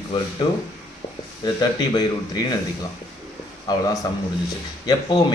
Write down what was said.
Equal to இது 30 by root 3ன்னு எழுதிக்கலாம். அவ்வளோதான், சம் முடிஞ்சிச்சு. எப்போவுமே.